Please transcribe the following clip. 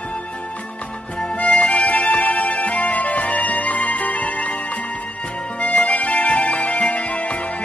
(no speech)